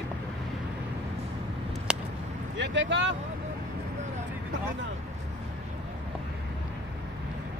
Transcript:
ये देखा।